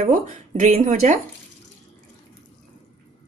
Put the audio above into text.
वो ड्रेन हो जाए।